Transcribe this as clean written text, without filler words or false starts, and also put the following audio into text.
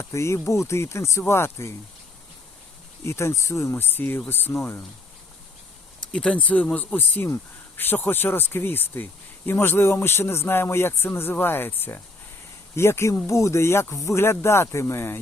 І бути, і танцювати. І танцюємо з цією весною. І танцюємо з усім, що хоче розквісти. І, можливо, ми ще не знаємо, як це називається, яким буде, як виглядатиме.